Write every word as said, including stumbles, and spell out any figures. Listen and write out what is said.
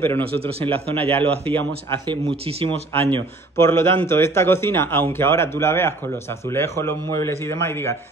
Pero nosotros en la zona ya lo hacíamos hace muchísimos años. Por lo tanto, esta cocina, aunque ahora tú la veas con los azulejos, los muebles y demás, y digas,